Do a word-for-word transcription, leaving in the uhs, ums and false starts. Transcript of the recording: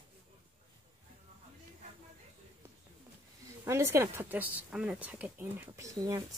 I'm just gonna put this, I'm gonna tuck it in her pants.